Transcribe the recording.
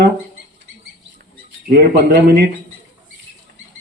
वेळ 15 मिनिट.